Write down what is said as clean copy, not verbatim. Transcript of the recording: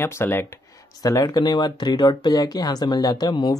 आप सेलेक्ट करने के बाद 3 डॉट पे जाके यहाँ से मिल जाता है मूव।